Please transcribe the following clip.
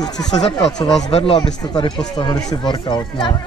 Chci se zeptat, co vás vedlo, abyste tady postavili si workout na